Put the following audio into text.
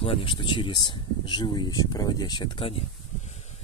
Плане, что через живые еще проводящие ткани.